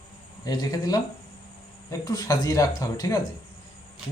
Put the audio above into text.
এই রেখে দিলাম, একটু সাজিয়ে রাখতে হবে, ঠিক আছে।